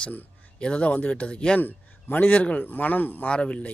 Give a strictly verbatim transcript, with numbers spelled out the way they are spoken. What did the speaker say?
எதோ வந்து விட்டது. ஏன் மனிதர்கள் மனம் மாறவில்லை?